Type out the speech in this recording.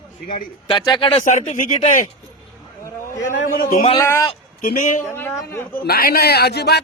ही गाडी. त्याच्याकडे सर्टिफिकेट आहे. ते नाही म्हणत. तुम्हाला तुम्ही नाही नाही, अजिबात.